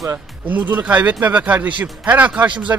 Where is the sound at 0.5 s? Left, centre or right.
Right.